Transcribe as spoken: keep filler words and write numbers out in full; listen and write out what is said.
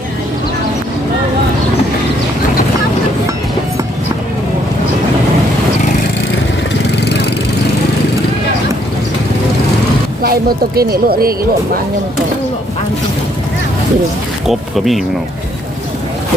ไล่มือตะกี้นี่ลวกเรียกลวกบานยังก็ กบก็มีพี่น้อง